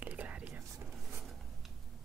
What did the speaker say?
Livraria.